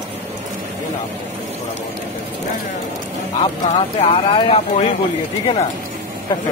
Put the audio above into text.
आप कहाँ से आ रहा है आप वही बोलिए, ठीक है ना।